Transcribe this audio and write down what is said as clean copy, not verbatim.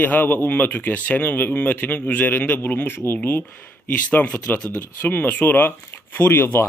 Ve ummetuke, senin ve ümmetinin üzerinde bulunmuş olduğu İslam fıtratıdır. Sümme sonra furiza.